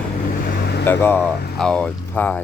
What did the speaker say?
แล้วก็เอาผ้า